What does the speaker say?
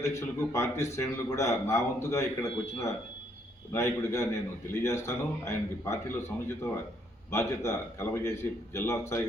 అధ్యక్షులకు, party శ్రేణులు కూడా నా వంతుగా ఇక్కడికి వచ్చిన నాయకుడిగా నేను తెలియజేస్తాను. ఆయనకి పార్టీలో సముచిత బాధ్యత కలగజేసి జిల్లా స్థాయి.